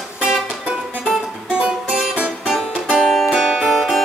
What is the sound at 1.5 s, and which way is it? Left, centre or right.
Music, centre.